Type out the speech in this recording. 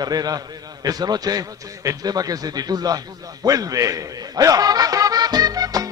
Carrera. Esta noche, el tema que se titula Vuelve. ¡Allá!